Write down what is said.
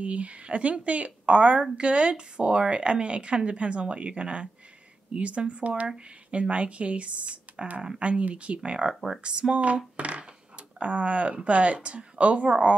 I think they are good for, I mean, it kind of depends on what you're gonna use them for. In my case, I need to keep my artwork small, but overall,